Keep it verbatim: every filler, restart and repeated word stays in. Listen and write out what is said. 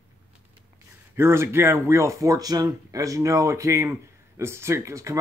Here is again Wheel of Fortune. As you know, it came, it's, it's come